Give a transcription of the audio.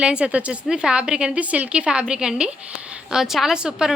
Lines అయితే వచ్చేస్తుంది. Fabric అనేది సిల్కీ ఫ్యాబ్రిక్ అండి. చాలా సూపర్.